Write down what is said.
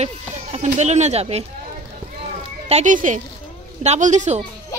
এখন বেলুনে যাবে। টাইট হইছে? ডাবল দিছো?